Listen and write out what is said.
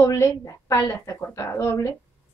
Doble, la espalda está cortada doble.